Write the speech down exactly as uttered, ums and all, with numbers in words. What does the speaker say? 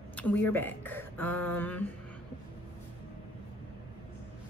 We are back. Um,